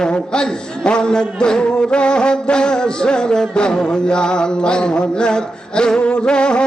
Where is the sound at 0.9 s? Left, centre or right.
Left.